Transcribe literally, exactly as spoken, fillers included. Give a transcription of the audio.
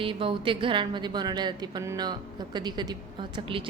बहुतेक घरांमध्ये बनवल्या जाते, पण कधी कधी चकलीची.